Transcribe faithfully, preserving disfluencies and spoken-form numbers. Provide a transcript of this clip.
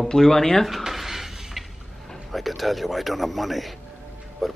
Blue one here. I can tell you I don't have money, but.